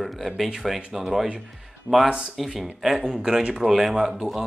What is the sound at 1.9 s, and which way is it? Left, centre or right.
Speech, right.